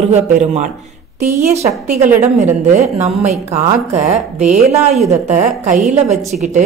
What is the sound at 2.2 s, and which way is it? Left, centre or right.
Speech, right.